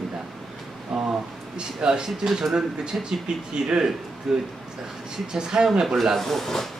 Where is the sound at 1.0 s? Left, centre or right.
Centre.